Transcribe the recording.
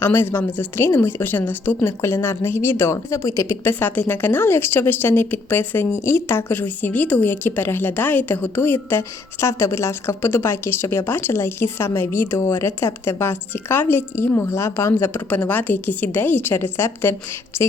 А ми з вами зустрінемось уже в наступних кулінарних відео. Не забудьте підписатись на канал, якщо ви ще не підписані, і також усі відео, які переглядаєте, готуєте, ставте, будь ласка, вподобайки, щоб я бачила, які саме відео, рецепти вас цікавлять і могла вам запропонувати якісь ідеї чи рецепти цих.